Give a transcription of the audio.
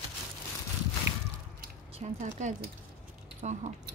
前菜盖子装好。